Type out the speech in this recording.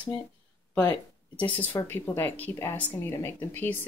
But this is for people that keep asking me to make them pieces.